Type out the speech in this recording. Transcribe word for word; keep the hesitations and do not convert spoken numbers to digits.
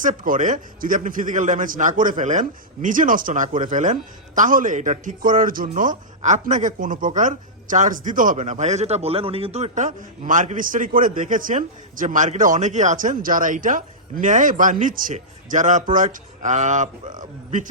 Accept করে, যদি আপনি ফিজিক্যাল ড্যামেজ না করে ফেলেন, নিজে নষ্ট না করে ফেলেন, তাহলে এটা ঠিক করার জন্য আপনাকে কোনো প্রকার চার্জ দিতে হবে না। ভাইয়া যেটা বললেন, উনি কিন্তু একটা মার্কেট স্টাডি করে দেখেছেন যে মার্কেটে অনেকেই আছেন যারা এটা নেয় বা নিচ্ছে, যারা প্রোডাক্ট বিক্রি।